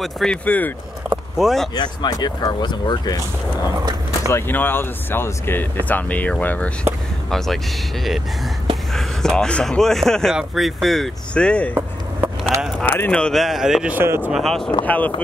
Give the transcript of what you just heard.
With free food. What? Yeah, 'cause my gift card wasn't working. She's like, you know what? I'll just get it. It's on me or whatever. I was like, shit. That's awesome. What? Got free food. Sick. I didn't know that. They just showed up to my house with hella food.